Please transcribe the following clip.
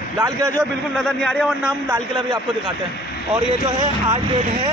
लाल किला जो है बिल्कुल नज़र नहीं आ रही है, वरना हम लाल किला भी आपको दिखाते हैं। और ये जो है आज डेट है।